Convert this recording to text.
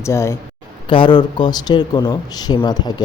যায়। কারোর কষ্টের কোনো সীমা থাকে।